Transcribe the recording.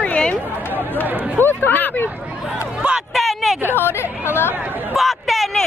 Who's calling me? Fuck that nigga. You hold it? Hello? Fuck that nigga.